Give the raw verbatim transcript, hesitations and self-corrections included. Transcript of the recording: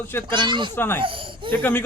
शेतकऱ्यांना नुकसान आहे ते कमी.